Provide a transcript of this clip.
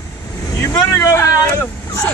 You better go.